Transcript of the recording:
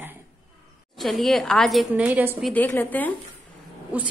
है। चलिए आज एक नई रेसिपी देख लेते हैं। उसी।